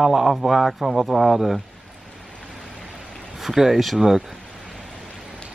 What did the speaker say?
Afbraak van wat we hadden. Vreselijk.